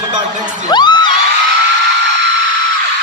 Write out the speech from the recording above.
Come back next year.